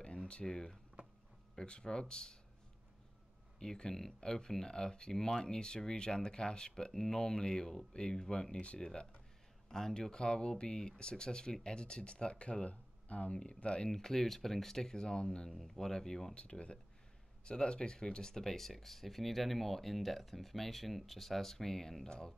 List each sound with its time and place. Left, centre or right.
0.0 s a sound: left
0.5 s speech: centre
3.5 s speech: centre
13.8 s speech: centre
15.5 s speech: centre
16.3 s speech: left